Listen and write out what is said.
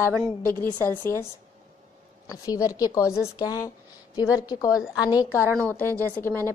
Degree Celsius. Fever के causes क्या हैं? फीवर के कॉज अनेक कारण होते हैं, जैसे कि मैंने।